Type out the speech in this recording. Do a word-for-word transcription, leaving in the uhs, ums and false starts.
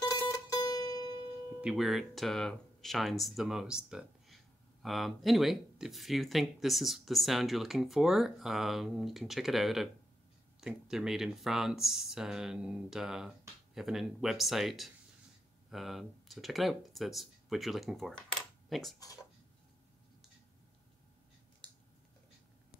It'd be where it uh, shines the most, but um, anyway, if you think this is the sound you're looking for, um, you can check it out. I think they're made in France and uh, they have a website. Um, so check it out if that's what you're looking for. Thanks.